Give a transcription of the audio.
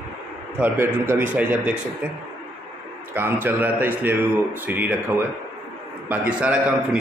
Third bedroom का भी size आप देख सकते हैं। काम चल रहा था इसलिए वो सीढ़ी रखा हुआ है, बाकी सारा काम फिनिश।